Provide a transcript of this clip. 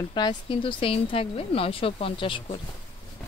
Price কিন্তু same থাকবে 950 করে।